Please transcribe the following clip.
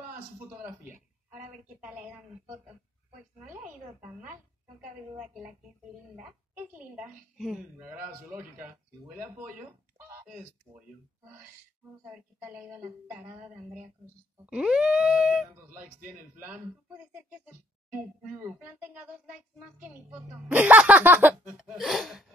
Va su fotografía. Ahora a ver qué tal le ha ido a mi foto. Pues no le ha ido tan mal. No cabe duda que la que es linda, es linda. Me agrada su lógica. Si huele a pollo, es pollo. Uy, vamos a ver qué tal le ha ido a la tarada de Andrea con sus fotos. Vamos a ver qué tantos likes tiene el flan. No puede ser que ese flan tenga 2 likes más que mi foto.